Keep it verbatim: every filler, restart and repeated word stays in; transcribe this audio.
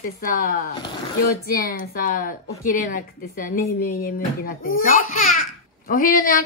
てさ、幼稚園さ、起きれなくてさ、眠い眠いってなってるでしょ。お昼寝。